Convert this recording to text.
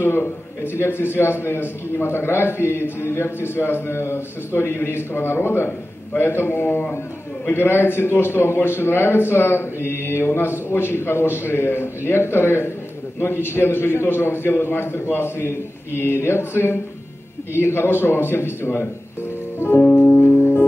Эти лекции связаны с кинематографией, эти лекции связаны с историей еврейского народа. Поэтому выбирайте то, что вам больше нравится. И у нас очень хорошие лекторы. Многие члены жюри тоже вам сделают мастер-классы и лекции. И хорошего вам всем фестиваля.